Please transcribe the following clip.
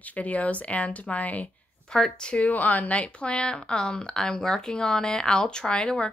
Videos and my part 2 on Nightplant. I'm working on it. I'll try to work.